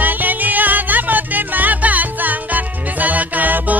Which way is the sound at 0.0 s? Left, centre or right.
Right.